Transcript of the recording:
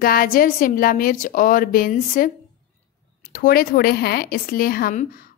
गाजर, शिमला मिर्च और बीन्स थोड़े थोड़े हैं, इसलिए हम